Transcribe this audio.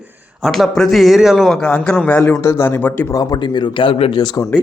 అట్లా ప్రతి ఏరియాలో ఒక అంకణం వాల్యూ ఉంటుంది. దాన్ని బట్టి ప్రాపర్టీ మీరు క్యాలిక్యులేట్ చేసుకోండి.